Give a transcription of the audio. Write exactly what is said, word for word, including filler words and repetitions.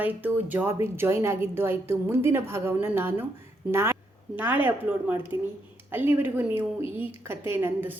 ಆಯಿತು, ಜಾಬಿಗೆ ಜಾಯಿನ್ ಆಗಿದ್ದು ಆಯಿತು. ಮುಂದಿನ ಭಾಗವನ್ನು ನಾನು ನಾಳೆ ಅಪ್ಲೋಡ್ ಮಾಡ್ತೀನಿ. ಅಲ್ಲಿವರೆಗೂ ನೀವು ಈ ಕತೆ ನಂದು.